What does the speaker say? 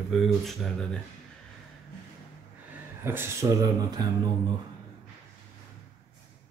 Böyük ölçülərdədir. Aksesuarlarla təmin olunub.